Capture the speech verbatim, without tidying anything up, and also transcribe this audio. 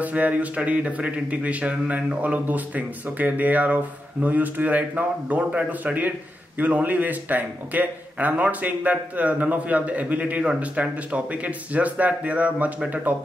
Where you study definite integration and all of those things. Okay, they are of no use to you right now. Don't try to study it. You will only waste time. Okay, and I'm not saying that uh, none of you have the ability to understand this topic. It's just that there are much better topics.